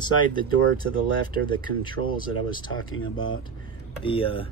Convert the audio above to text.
Inside the door to the left are the controls that I was talking about. The